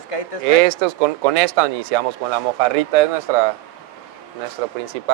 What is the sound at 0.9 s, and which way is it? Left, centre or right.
Speech, right.